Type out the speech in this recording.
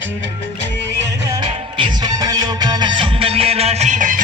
ఏ స్వప్నలోకాల సౌందర్య రాశి.